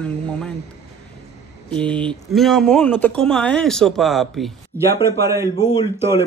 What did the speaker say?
En ningún momento. Y, mi amor, no te comas eso, papi. Ya preparé el bulto, le